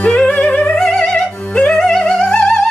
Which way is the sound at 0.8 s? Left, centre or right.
Centre.